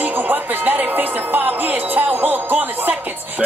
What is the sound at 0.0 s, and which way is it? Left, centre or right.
Music, right.